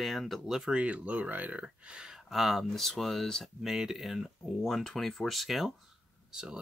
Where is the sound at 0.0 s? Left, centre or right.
Centre.